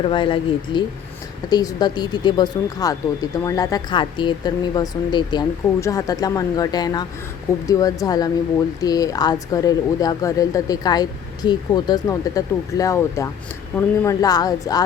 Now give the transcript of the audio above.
भरवायला घेतली. ती सुद्धा ती तिथे बसून खात होती. तर म्हटलं आता खाते तर मी बसून देते. आणि कुहूच्या हातातल्या मनगट्या आहे ना, खूप दिवस झाला मी बोलते आज करेल उद्या करेल, तर ते काय ठीक होतच नव्हते, त्या तुटल्या होत्या. म्हणून मी म्हटलं आज.